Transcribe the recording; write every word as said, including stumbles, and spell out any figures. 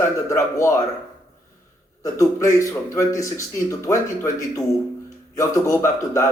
The drug war that took place from twenty sixteen to twenty twenty-two, you have to go back to Davao.